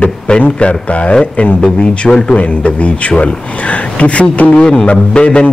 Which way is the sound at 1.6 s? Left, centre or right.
Left.